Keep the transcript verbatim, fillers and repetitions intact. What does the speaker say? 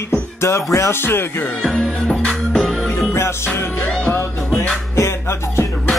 The brown sugar. We the brown sugar of the land and of the generation.